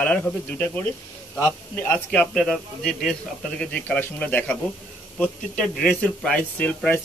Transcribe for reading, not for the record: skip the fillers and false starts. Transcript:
Colour হবে দুটা করে। তো আপনি আজকে আপনারা যে ড্রেস আপনাদেরকে যে কালেকশনগুলো দেখাবো, প্রত্যেকটা ড্রেসের price, sale price.